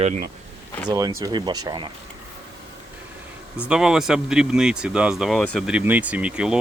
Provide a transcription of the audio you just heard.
Реально за ланцюги Башана. Здавалося б, дрібниці, да, здавалося б, дрібниці, Мікело.